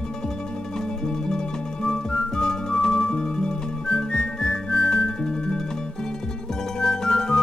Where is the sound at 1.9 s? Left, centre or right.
Centre.